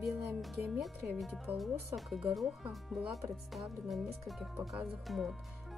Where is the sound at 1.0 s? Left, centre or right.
Right.